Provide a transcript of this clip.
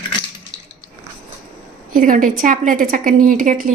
ఇదిగోండి చేపలు అయితే చక్కగా నీట్గా క్లీన్.